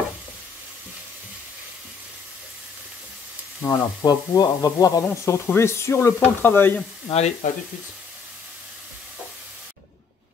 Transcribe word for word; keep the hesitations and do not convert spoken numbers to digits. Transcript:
Voilà, on va pouvoir, on va pouvoir pardon, se retrouver sur le plan de travail. Allez, à tout de suite.